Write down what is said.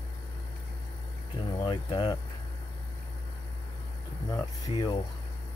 Didn't like that. Did not feel.